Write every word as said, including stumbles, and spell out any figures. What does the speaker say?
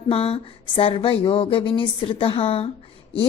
సర్వయోగ వినిసృతః. ఈ.